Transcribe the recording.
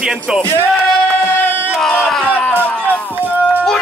Ciento.